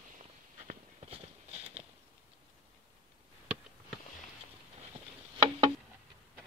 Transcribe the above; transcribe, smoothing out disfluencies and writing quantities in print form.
(no speech)